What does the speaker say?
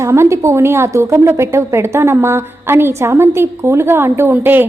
చామంతి పువ్వుని ఆ తూకంలో పెడతానమ్మా అని చామంతి కూలుగా అంటూ ఉంటే.